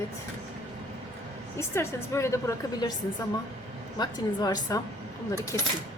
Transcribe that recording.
Evet. İsterseniz böyle de bırakabilirsiniz ama vaktiniz varsa bunları kesin.